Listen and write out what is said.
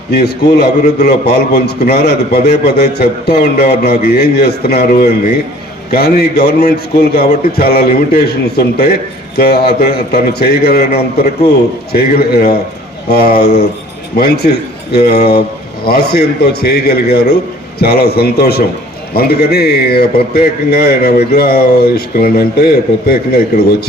ఈ స్కూల్ అభివృద్ధిలో పాల్పంచుకున్నారు. అది పదే పదే చెప్తా ఉండేవారు నాకు ఏం చేస్తున్నారు అని. కానీ గవర్నమెంట్ స్కూల్ కాబట్టి చాలా లిమిటేషన్స్ ఉంటాయి. తను చేయగలిగినంతవరకు మంచి ఆశయంతో చేయగలిగారు. చాలా సంతోషం. అందుకని ప్రత్యేకంగా ఆయన విగ్రహావిష్కరణ అంటే ప్రత్యేకంగా ఇక్కడికి వచ్చి.